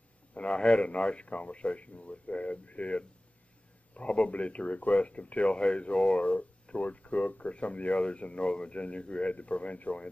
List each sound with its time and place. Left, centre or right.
0.3 s speech: left